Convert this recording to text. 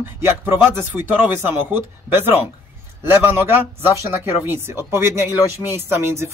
jak prowadzę swój torowy samochód bez rąk. Lewa noga zawsze na kierownicy. Odpowiednia ilość miejsca między